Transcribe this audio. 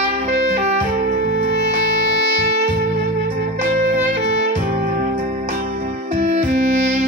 (no speech)